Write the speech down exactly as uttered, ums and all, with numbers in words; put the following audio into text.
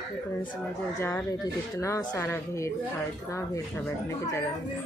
तो फ्रेंड्स मैं जब जा रही थी तो इतना सारा भीड़ था, इतना भीड़ था, बैठने की जगह नहीं था।